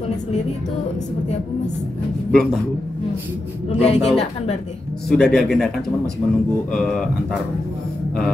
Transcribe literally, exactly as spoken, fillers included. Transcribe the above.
Sendiri itu seperti apa, Mas? Nantinya? Belum tahu. Hmm. Belum, Belum diagendakan berarti? Sudah diagendakan, cuman masih menunggu uh, antar uh,